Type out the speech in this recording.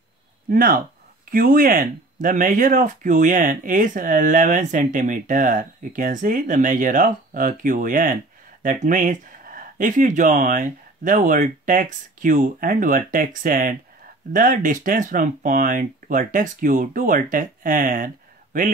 Now QN, the measure of QN is 11 centimeter. You can see the measure of QN. That means if you join the vertex Q and vertex N, the distance from point vertex Q to vertex N will